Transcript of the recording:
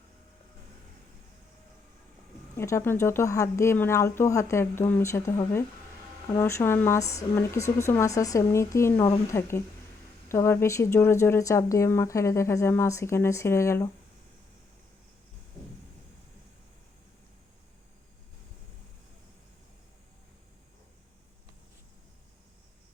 এটা আপনার যত হাত দিয়ে মানে আলতো হাতে একদম মিশাতে হবে, কারণ অনেক সময় মাছ মানে কিছু কিছু মাছ আছে এমনিতেই নরম থাকে, তো আবার বেশি জোরে জোরে চাপ দিয়ে মাখাইলে দেখা যায় মাছ এখানে ছিঁড়ে গেল।